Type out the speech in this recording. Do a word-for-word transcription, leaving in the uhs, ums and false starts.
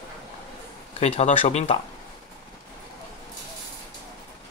可以调到手柄档。